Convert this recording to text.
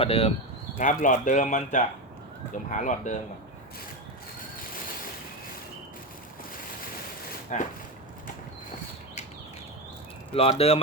ว่าเดิมนะครับ หลอดเดิมมันจะ เดี๋ยวหาหลอดเดิมก่อน หลอดเดิม